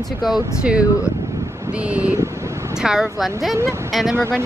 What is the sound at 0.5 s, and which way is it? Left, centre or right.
Speech, centre.